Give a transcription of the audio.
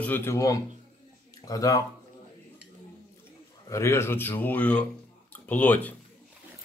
Его, когда режут живую плоть.